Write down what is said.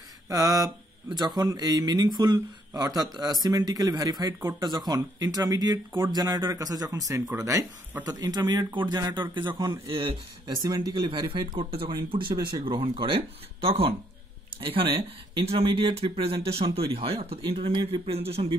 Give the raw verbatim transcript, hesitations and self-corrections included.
যখন এই মিনিংফুল অর্থাৎ সিমেন্টিক্যালি ভেরিফাইড কোডটা যখন ইন্টারমিডিয়েট কোড জেনারেটরের কাছে যখন সেন্ড করে দেয়, অর্থাৎ ইন্টারমিডিয়েট কোড জেনারেটরকে যখন সিমেন্টিক্যালি ভেরিফাইড কোডটা যখন ইনপুট হিসেবে সে গ্রহণ করে, তখন এখানে ইন্টারমিডিয়েট রিপ্রেজেন্টেশন তৈরি হয়। অর্থাৎ ইন্টারমিডিয়েট রিপ্রেজেন্টেশন।